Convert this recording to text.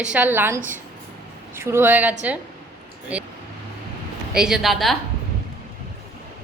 Special lunch শুরু হয়ে গেছে। এই যে দাদা।